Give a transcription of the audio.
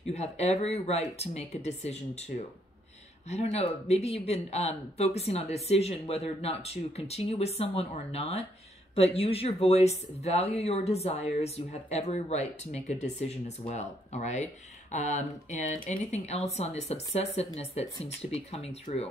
You have every right to make a decision too. I don't know, maybe you've been focusing on a decision whether or not to continue with someone or not, but use your voice, value your desires. You have every right to make a decision as well, all right? And anything else on this obsessiveness that seems to be coming through?